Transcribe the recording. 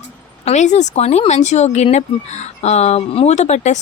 వేసేసుకొని మంచిగా గిన్నె మూత పెట్టేసుకొని.